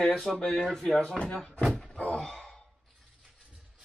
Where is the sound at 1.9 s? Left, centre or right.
Left.